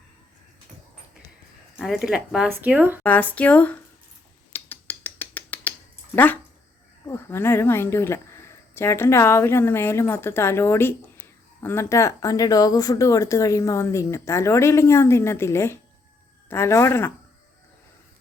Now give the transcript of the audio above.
അറിയത്തില്ല. ബാസ്ക്യോ ബാസ്ക്യോ ഡാ. ഓ, അവനൊരു മൈൻഡും ഇല്ല. ചേട്ടൻ രാവിലെ ഒന്ന് മേല് മൊത്തം തലോടി എന്നിട്ട് അവന്റെ ഡോഗ് ഫുഡ് കൊടുത്തു കഴിയുമ്പോൾ അവൻ തിന്നും. തലോടിയില്ലെങ്കിൽ അവൻ തിന്നത്തില്ലേ. തലോടണം.